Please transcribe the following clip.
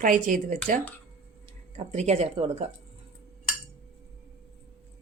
Fry ചെയ്ത് വെച്ച കത്രിക്ക ചേർത്ത് കൊടുക്കുക.